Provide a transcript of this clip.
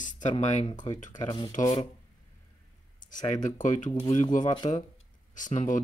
Mime, който кара мотор, Сайдък, който го боли главата, Snubbull.